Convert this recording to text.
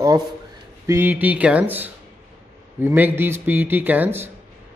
Of PET cans. We make these PET cans.